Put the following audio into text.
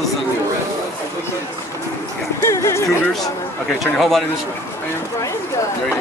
And Cougars. Okay, turn your whole body this way. There you